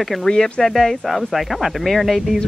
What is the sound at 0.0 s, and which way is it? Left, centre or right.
Speech, centre.